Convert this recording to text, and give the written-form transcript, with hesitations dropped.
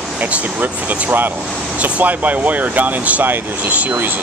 That's the grip for the throttle. It's a fly-by-wire. Down inside there's a series of